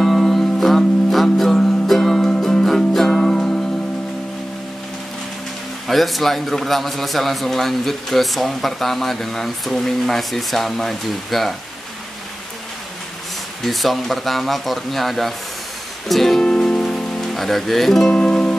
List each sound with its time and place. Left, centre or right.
0.0 s music: centre
5.9 s a man's voice: centre
13.6 s a man's voice: centre
16.1 s music: centre
16.4 s music: centre
18.1 s music: centre